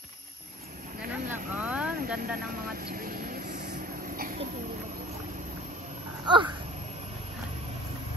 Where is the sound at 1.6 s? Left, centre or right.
Centre.